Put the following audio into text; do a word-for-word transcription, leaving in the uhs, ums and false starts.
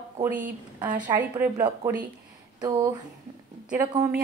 করি, শাড়ি পরে ব্লগ করি। তো যেরকম আমি।